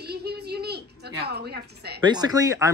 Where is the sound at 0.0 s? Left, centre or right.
Right.